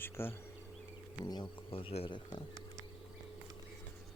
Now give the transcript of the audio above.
Мелкого жереха.